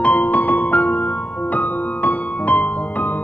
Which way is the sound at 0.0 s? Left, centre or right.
Left.